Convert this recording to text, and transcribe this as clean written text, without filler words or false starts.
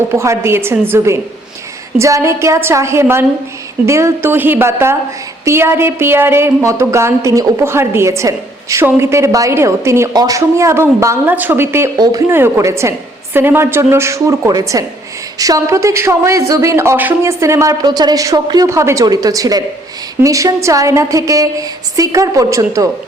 উপহার দিয়েছেন জুবিন। জানে ক্যা চাহে মন, দিল তু হি বাতা, পিয়ারে পিয়ারে মতো গান তিনি উপহার দিয়েছেন। সঙ্গীতের বাইরেও তিনি অসমিয়া এবং বাংলা ছবিতে অভিনয়ও করেছেন, সিনেমার জন্য সুর করেছেন। সাম্প্রতিক সময়ে জুবিন অসমিয়া সিনেমার প্রচারে সক্রিয়ভাবে জড়িত ছিলেন। মিশন চায়না থেকে সিকার পর্যন্ত।